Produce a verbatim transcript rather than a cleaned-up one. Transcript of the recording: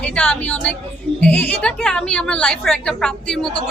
এটা আমি অনেক এ- এটাকে আমি আমার লাইফের একটা প্রাপ্তির মতো।